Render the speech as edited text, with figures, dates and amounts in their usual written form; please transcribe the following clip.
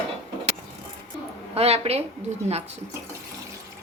હવે આપણે દૂધ નાખશું.